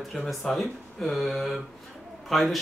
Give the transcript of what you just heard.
RAM'e sahip. Paylaşım.